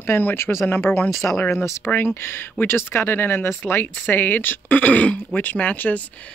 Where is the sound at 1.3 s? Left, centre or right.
Centre.